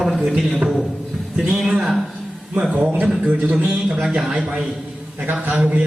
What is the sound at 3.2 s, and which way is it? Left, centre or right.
Speech, right.